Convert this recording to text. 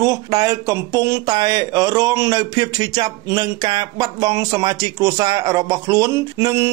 ោះដែលកំពុងតែរងនៅភាពឈឺចាប់និងការបាត់បង់សមាជិកគ្រួសាររបស់ខ្លួននិង។